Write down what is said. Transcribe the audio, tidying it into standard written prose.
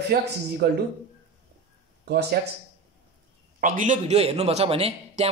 Fx is equal to cos x। अघिल्लो video हेर्नुभएको छ भने त्यहाँ।